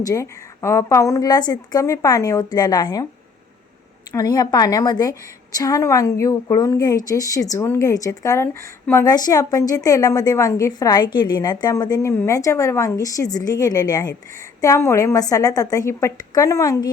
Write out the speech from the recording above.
म्हणजे पाऊण ग्लास इतकं मी पाणी ओतलेलं आहे आणि ह्या पाण्यामध्ये छान वांगी उकळून घ्यायचे, शिजवून घ्यायचेत, कारण मगाशी आपण जी तेलामध्ये वांगी फ्राय केली ना त्यामध्ये निम्म्याच्या वर वांगी शिजली गेलेली आहेत. त्यामुळे मसाल्यात आता ही पटकन वांगी.